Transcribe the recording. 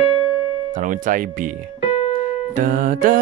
然后再 B。哒哒。